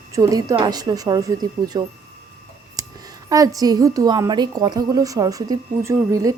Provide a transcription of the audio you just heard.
চলেই তো আসলো সরস্বতী পুজো। আর যেহেতু আমার এই কথাগুলো সরস্বতী পুজোর রিলেটেড।